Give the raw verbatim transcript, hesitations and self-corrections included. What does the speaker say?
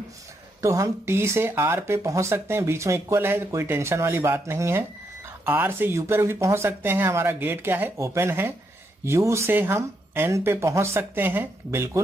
तो हम टी से आर पे पहुंच सकते हैं, बीच में इक्वल है तो कोई टेंशन वाली बात नहीं है। आर से यू पर भी पहुंच सकते हैं, हमारा गेट क्या है, ओपन है। यू से हम एन पे पहुंच सकते हैं, बिल्कुल।